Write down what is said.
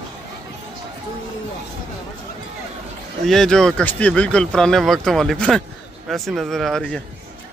ये जो कश्ती है बिल्कुल पुराने वक्तों वाली वैसी नज़र आ रही है।